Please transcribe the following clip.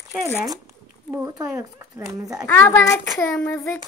Şöyle bu Toybox kutularımızı açıyoruz. Aa, bana kırmızı.